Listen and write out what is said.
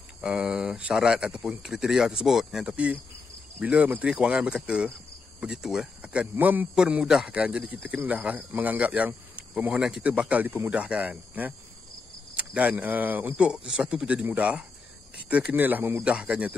syarat ataupun kriteria tersebut ya. Tapi bila Menteri Kewangan berkata begitu akan mempermudahkan, jadi kita kenalah menganggap yang permohonan kita bakal dipermudahkan ya. Dan untuk sesuatu tu jadi mudah, kita kenalah memudahkannya.